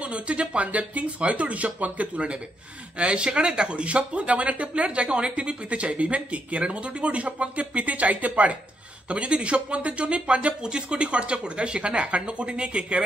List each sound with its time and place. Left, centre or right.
0.0 s speech: right